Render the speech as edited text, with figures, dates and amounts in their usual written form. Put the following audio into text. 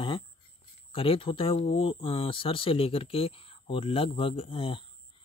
है। करेत होता है वो सर से लेकर के और लगभग।